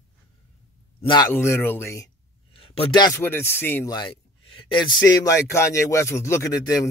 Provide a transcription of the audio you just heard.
Not literally, but that's what it seemed like. It seemed like Kanye West was looking at them.